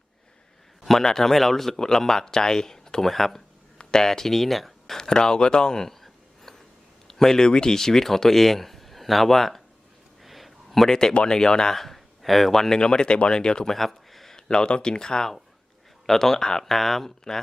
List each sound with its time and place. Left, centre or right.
0.8 s speech: centre
4.9 s speech: centre
6.0 s a sound: centre
7.1 s speech: centre
10.2 s a sound: centre
10.8 s speech: centre
11.1 s speech: left
11.8 s speech: centre
12.8 s speech: left
13.7 s a sound: centre
14.3 s speech: left
16.0 s speech: centre